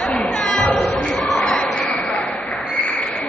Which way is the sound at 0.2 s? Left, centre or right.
Centre.